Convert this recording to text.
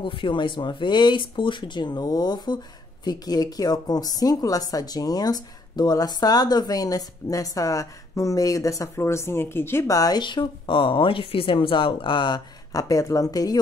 O fio mais uma vez, puxo de novo, fiquei aqui, ó, com 5 laçadinhas, dou a laçada, venho no meio dessa florzinha aqui de baixo, ó, onde fizemos a pétala anterior.